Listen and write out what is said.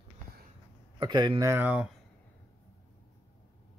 Okay, now.